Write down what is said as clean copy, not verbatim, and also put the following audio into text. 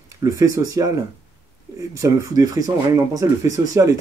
Le fait social, ça me fout des frissons rien que d'en penser, le fait social est